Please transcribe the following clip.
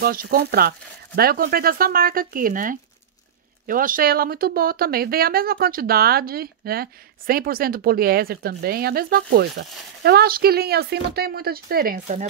Gosto de comprar. Daí eu comprei dessa marca aqui, né? Eu achei ela muito boa também. Veio a mesma quantidade, né? 100% poliéster também, a mesma coisa. Eu acho que linha assim não tem muita diferença, né?